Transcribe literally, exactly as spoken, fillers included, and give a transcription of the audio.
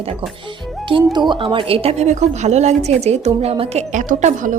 দেখো। কিন্তু আমার এটা ভেবে খুব ভালো লাগছে যে তোমরা আমাকে এতটা ভালো।